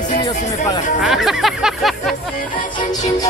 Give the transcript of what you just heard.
Sí, ellos sí me pagan.